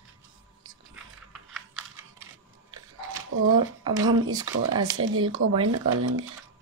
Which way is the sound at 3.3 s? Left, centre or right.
Right.